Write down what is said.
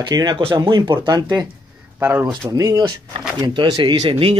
Aquí hay una cosa muy importante para nuestros niños y entonces se dice: niños.